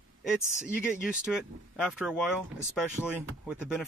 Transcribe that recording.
You get used to it after a while, especially with the benefit.